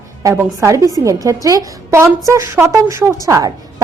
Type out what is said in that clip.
এবং সার্ভিসিং এর ক্ষেত্রে 50% ছাড়।